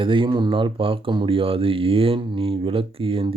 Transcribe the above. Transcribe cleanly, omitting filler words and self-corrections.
எதையும் உன்னால் பார்க்க முடியாது. ஏன் நீ விளக்கு ஏந்தி.